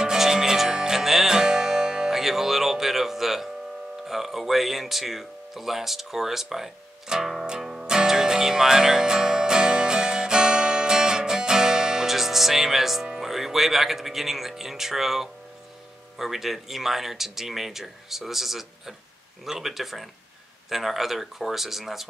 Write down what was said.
G major. And then I give a little bit of the a way into the last chorus by doing the E minor, which is the same as way back at the beginning, the intro, where we did E minor to D major. So this is a little bit different than our other choruses, and that's